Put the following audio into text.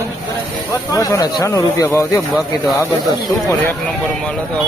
296 રૂપિયા ભાવ થયો. બાકી તો આગળ તો સુપર એક નંબર માલ હતો.